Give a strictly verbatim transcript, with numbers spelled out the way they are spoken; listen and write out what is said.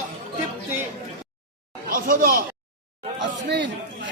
তৃপ্তি ঔষধ অস্মিন।